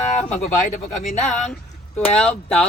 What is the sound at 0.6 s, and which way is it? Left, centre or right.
Speech, left.